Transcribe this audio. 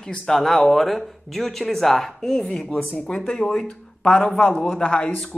Que está na hora de utilizar 1,58 para o valor da raiz cúbica.